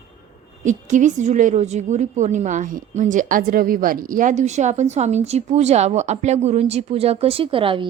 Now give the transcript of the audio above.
21 जुलै रोजी गुरुपौर्णिमा आहे, म्हणजे आज रविवारी. या दिवशी आपण स्वामींची पूजा व आपल्या गुरूंची पूजा कशी करावी?